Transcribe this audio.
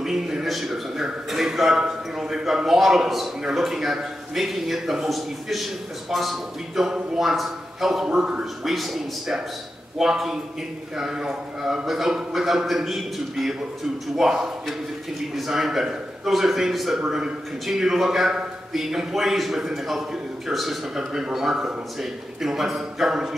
Lean initiatives, and they've got, you know, they've got models, and they're looking at making it the most efficient as possible. We don't want health workers wasting steps, walking in, without the need to be able to walk. It can be designed better. Those are things that we're going to continue to look at. The employees within the health care system have been remarkable in saying, you know what, government,